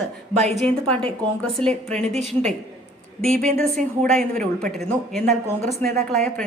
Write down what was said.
ബൈജയന്ത് പാണ്ഡെ, കോൺഗ്രസിലെ പ്രണിതി ഷിൻഡെ, ദീപേന്ദ്ര സിംഗ് ഹൂഡ എന്നിവർ ഉൾപ്പെട്ടിരുന്നു. എന്നാൽ കോൺഗ്രസ് നേതാക്കളായ